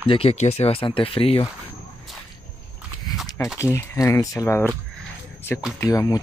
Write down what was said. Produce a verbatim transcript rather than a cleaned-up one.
Ya que aquí hace bastante frío. Aquí en El Salvador se cultiva mucho.